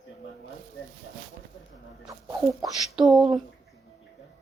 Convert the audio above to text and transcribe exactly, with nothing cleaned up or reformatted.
Manual realizada por personal de Çok korkunçtu oğlum.